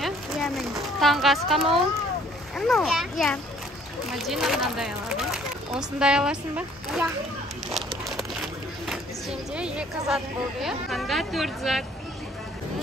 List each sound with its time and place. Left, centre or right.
0.0 s a sound: centre
2.5 s speech: centre
9.6 s speech: centre